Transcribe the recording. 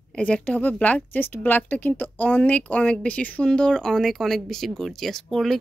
এই যে একটা হবে ব্ল্যাক, জাস্ট ব্ল্যাকটা কিন্তু অনেক অনেক বেশি সুন্দর, অনেক অনেক বেশি গর্জিয়াস, পরলে।